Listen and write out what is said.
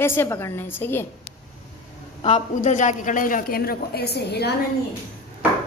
ऐसे पकड़ना है, सही है। आप उधर जाके खड़े हो जाओ, कैमरे को ऐसे हिलाना नहीं है।